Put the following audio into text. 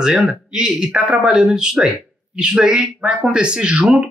Fazenda e está trabalhando nisso daí. Isso daí vai acontecer junto.